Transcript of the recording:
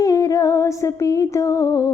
રસ પીધો.